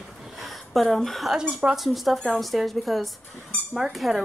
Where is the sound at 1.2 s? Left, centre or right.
Centre.